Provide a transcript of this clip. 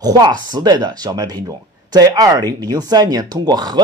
划时代的小麦品种，在2003年通过合。